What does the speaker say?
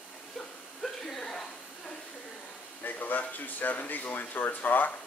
Make a left 270 going towards Hawk.